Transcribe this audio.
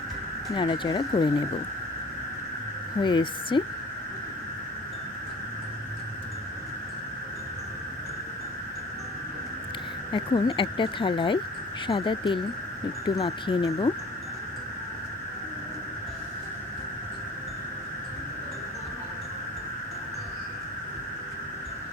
নাড়াচাড়া করে নেব। হয়ে এসছে। এখন একটা থালায় সাদা তেল একটু মাখিয়ে নেব।